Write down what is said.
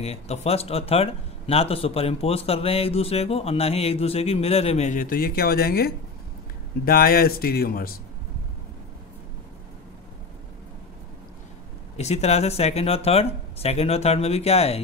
तो फर्स्ट और थर्ड ना तो सुपर इम्पोज कर रहे हैं एक दूसरे को और ना ही एक दूसरे की मिरर इमेज है, तो ये क्या हो जाएंगे? डायस्टीरियोमर्स। इसी तरह से सेकंड और थर्ड में भी क्या है?